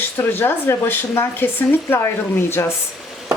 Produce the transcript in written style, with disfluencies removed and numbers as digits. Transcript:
Karıştıracağız ve başından kesinlikle ayrılmayacağız.